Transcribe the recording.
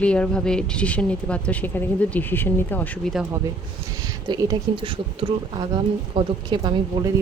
ক্লিয়ারভাবে decision নিতে পারতো, সেখানে কিন্তু ডিসিশন নিতে অসুবিধা হবে। তো এটা কিন্তু শত্রুর আগাম পদক্ষেপ আমি বলে।